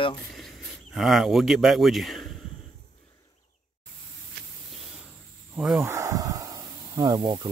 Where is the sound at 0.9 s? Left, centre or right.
Centre.